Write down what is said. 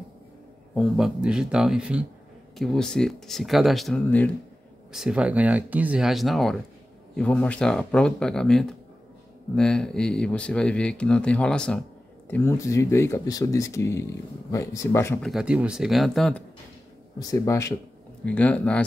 ou um banco digital, enfim, que você se cadastrando nele, você vai ganhar R$ 15 na hora. Eu vou mostrar a prova de pagamento, né? E você vai ver que não tem enrolação. Tem muitos vídeos aí que a pessoa diz que você baixa um aplicativo, você ganha tanto. Você baixa, ganha,